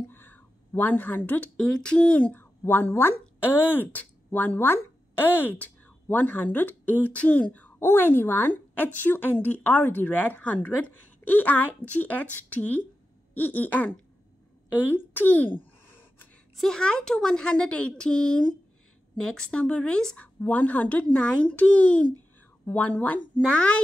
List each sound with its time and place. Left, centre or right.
0.1 s a sound: left
1.6 s a woman's voice: centre
2.3 s speech: left
7.8 s a woman's voice: left
16.5 s a woman's voice: centre
20.2 s a woman's voice: left